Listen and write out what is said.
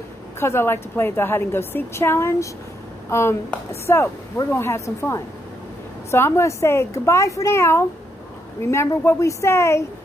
Because I like to play the hide and go seek challenge. So we're going to have some fun. So I'm going to say goodbye for now. Remember what we say.